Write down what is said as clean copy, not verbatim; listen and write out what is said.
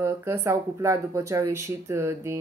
că s-au cuplat după ce au ieșit din